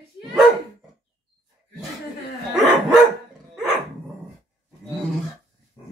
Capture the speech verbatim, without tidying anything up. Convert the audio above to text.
It's you.